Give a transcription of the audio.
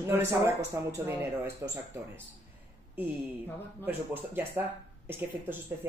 No les habrá costado mucho dinero a estos actores. Y Nada, nada. Presupuesto, ya está. Es que efectos especiales.